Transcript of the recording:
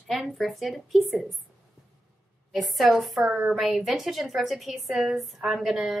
and thrifted pieces. So for my vintage and thrifted pieces, I'm gonna